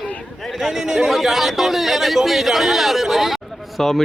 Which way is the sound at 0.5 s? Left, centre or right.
Centre.